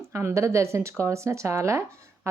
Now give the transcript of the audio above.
అందరూ దర్శించుకోవాల్సిన చాలా.